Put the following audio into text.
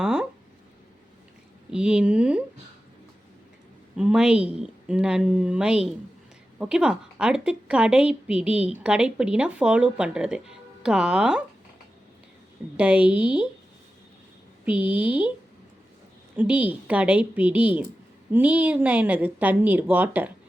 இன் my, நன்மை. ஓகேவா? அடுத்து கடைப்பிடி. கடைப்பிடினா ஃபாலோ பண்ணுறது. கா tie B D, கடைப்பிடி. நீர்னா என்னது? தண்ணீர், வாட்டர்.